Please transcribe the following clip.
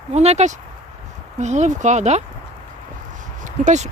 Вона якась гливка, да? Якась.